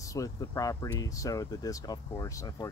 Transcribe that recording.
With the property, so the disc golf course, unfortunately.